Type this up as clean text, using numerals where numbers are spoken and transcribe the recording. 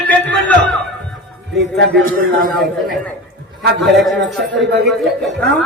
तेच म्हणलं. प्लीजचा बिलकुल नाव घ्यायचं नाही. हा घराची नक्षा तरी बघितलं का? हा?